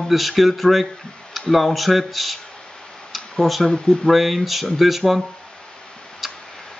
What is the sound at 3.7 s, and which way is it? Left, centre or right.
Speech, left.